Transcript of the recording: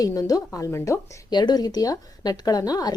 ಇನ್ನೊಂದು ಆಲ್ಮಂಡು. ಎರಡು ರೀತಿಯ ನಟ್ಗಳನ್ನು.